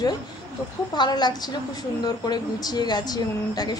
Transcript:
তো খুব ভালো লাগছিল, খুব সুন্দর করে গুছিয়ে গাছিয়ে উনুনটাকে।